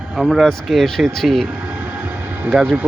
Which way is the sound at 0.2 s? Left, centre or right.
Right.